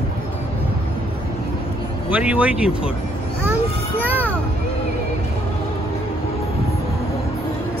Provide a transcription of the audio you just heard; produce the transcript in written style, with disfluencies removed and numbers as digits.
What are you waiting for? Snow.